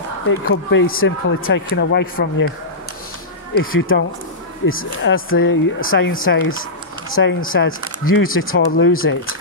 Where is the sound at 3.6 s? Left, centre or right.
Left.